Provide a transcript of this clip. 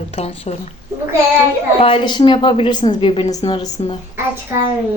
Sonra. Bu kadar. Paylaşım yapabilirsiniz birbirinizin arasında. Aç kalmıyor.